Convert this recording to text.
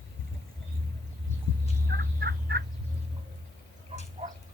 (no speech)